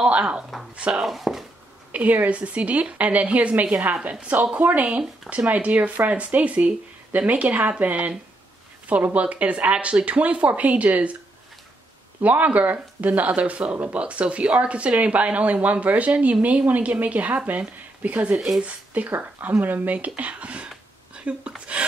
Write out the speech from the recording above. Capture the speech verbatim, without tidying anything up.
All out. So here is the C D, and then here's Make It Happen. So according to my dear friend Stacy, that Make It Happen photo book is actually twenty-four pages longer than the other photo book. So if you are considering buying only one version, you may want to get Make It Happen because it is thicker. I'm gonna make it happen.